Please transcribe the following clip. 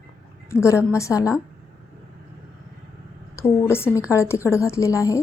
गरम मसाला, थोडंसं मी काळं तिखट घातलेलं आहे.